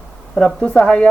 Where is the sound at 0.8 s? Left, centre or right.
Centre.